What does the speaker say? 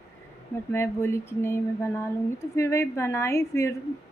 But मैं बोली कि नहीं मैं बना लूँगी, तो फिर वही बनाई। फिर।